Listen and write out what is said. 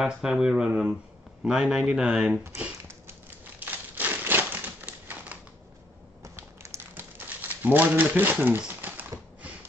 Last time we were running them, 9.99. More than the Pistons.